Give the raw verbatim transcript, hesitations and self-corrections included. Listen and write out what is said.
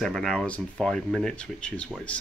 Seven hours and five minutes, which is what it